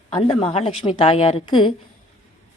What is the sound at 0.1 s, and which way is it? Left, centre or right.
A woman's voice, left.